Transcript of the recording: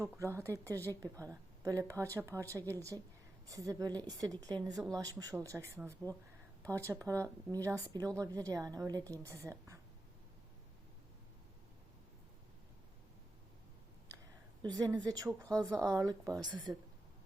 Çok rahat ettirecek bir para. Böyle parça parça gelecek. Size böyle istediklerinize ulaşmış olacaksınız. Bu parça para miras bile olabilir yani, öyle diyeyim size. Üzerinizde çok fazla ağırlık var sizin.